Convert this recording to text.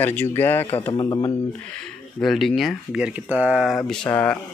Share juga ke teman-teman weldingnya biar kita bisa.